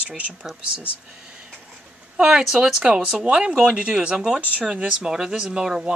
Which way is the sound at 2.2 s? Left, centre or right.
Centre.